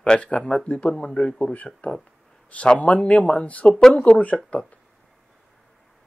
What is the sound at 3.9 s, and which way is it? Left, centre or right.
Speech, left.